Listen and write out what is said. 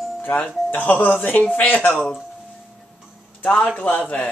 Got the whole thing failed. Dog lover.